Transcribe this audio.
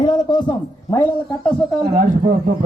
మహిళల కోసం మహిళల కట్ట సుఖాలు. రాష్ట్ర ప్రభుత్వం.